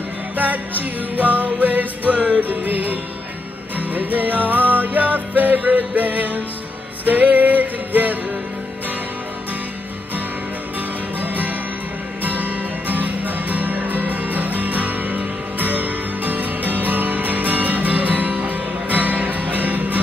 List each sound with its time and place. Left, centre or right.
1.1 s music: right
2.5 s music: right
11.1 s music: right